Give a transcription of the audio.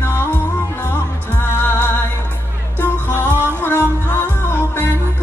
น้องน้องชาย เจ้าของรองเท้าเป็น